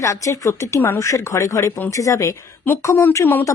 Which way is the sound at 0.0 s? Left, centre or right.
Left.